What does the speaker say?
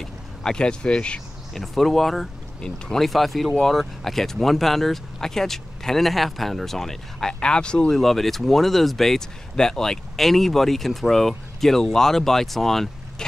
I catch fish in a foot of water, in 25 feet of water. I catch 1 pounders, I catch 10.5 pounders on it. I absolutely love it. It's one of those baits that like anybody can throw, get a lot of bites on.